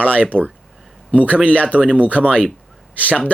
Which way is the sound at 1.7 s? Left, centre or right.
Right.